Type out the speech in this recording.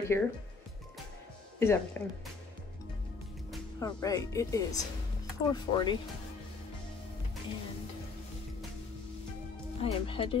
Here is everything. All right, it is 4:40 and I am headed.